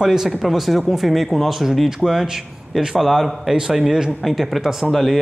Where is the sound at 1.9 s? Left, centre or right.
Centre.